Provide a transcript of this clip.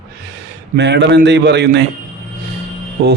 Madam എന്തായി പറയുന്നേ?